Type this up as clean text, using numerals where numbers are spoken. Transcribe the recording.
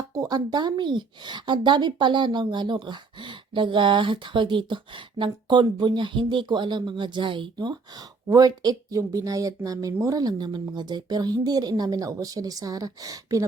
Ako, ang dami. Ang dami pala ng ano, tawag dito, ng convo niya. Hindi ko alam, mga jay, no? Worth it yung binayad namin. Mura lang naman, mga jay. Pero hindi rin namin naubos yan ni Sarah.